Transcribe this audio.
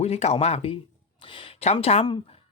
นี่เก่ามากพี่ ช้ำช้ำ